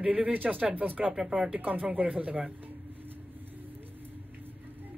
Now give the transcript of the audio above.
Delivery চার্জটা advance করে আপনি আপনার অর্ডারটি কনফার্ম করে ফেলতে পারেন।